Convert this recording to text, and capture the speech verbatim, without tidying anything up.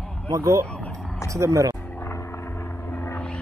I'm gonna go to the middle.